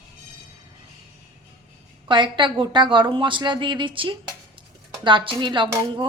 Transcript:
কয়েকটা গোটা গরম মশলা দিয়ে দিচ্ছি, দারচিনি, লবঙ্গ,